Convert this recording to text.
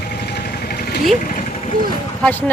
কি খাস না।